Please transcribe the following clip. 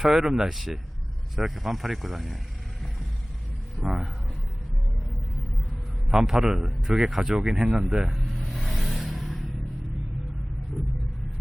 초여름 날씨 저렇게 반팔 입고 다녀요. 반팔을 두 개 가져오긴 했는데.